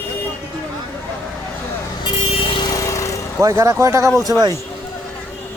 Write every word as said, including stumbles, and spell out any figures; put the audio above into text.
কয় গাড়া কয় টাকা বলছে ভাই?